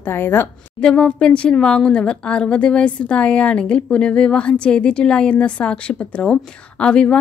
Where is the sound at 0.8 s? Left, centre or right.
Centre.